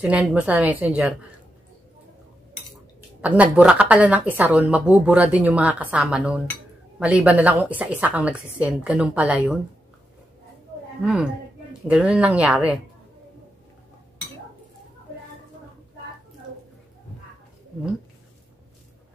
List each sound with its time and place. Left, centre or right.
0.0 s speech: centre
3.2 s speech: centre
11.9 s speech: centre